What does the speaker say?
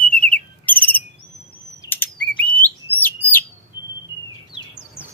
(no speech)